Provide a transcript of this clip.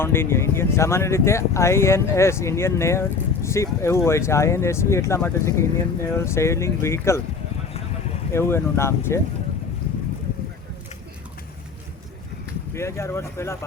Kaundinya Indian, સામાન્ય રીતે INS Indian naval ship એવું હોય છે. આઈએનએસવી એટલા માટે છે કે ઇન્ડિયન નેવલ સેલિંગ વ્હીકલ એવું એનું નામ છે. 2000 વર્ષ પહેલાં.